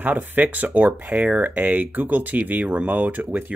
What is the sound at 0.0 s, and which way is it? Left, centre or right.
Speech, right.